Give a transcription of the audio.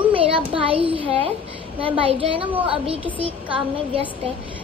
मेरा भाई है, मेरा भाई जो है ना वो अभी किसी काम में व्यस्त है।